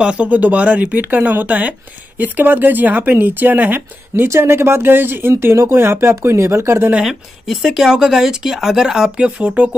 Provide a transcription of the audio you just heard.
Password को दोबारा repeat करना होता है। इसके बाद गाइज यहाँ पे नीचे आना है। नीचे आने के बाद गाइज इन तीनों को यहाँ पे आपको इनेबल कर देना है। इससे क्या होगा गाइज कि अगर आपके फोटो को